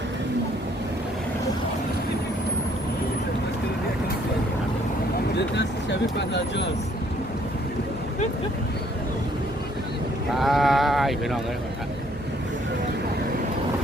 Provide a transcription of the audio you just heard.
ไปพี่น้องเอ้ย.